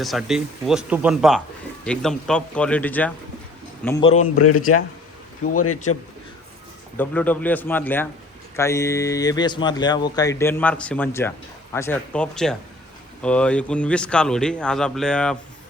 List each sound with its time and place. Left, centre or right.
0.0 s speech: centre
3.8 s a man's voice: centre
4.4 s speech: left
6.9 s speech: centre